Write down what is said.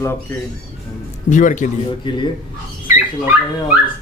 आपके व्यूअर के लिए स्पेशल ऑफर है। और।